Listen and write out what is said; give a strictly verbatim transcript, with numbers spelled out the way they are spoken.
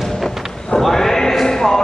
My name is Paul.